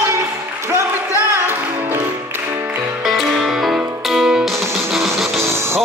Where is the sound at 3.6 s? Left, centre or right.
Centre.